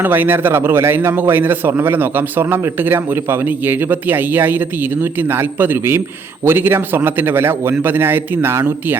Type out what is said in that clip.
വൈകുന്നേരത്തെ റബ്ബർ വില. ഇനി നമുക്ക് വൈകുന്നേരം സ്വർണ്ണവില നോക്കാം. സ്വർണം 8 ഗ്രാം ഒരു പവന് 75,240 രൂപയും 1 ഗ്രാം സ്വർണത്തിന്റെ വില 9,400.